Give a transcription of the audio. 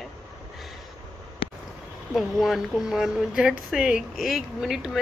भगवान को मानो, झट से एक मिनट में।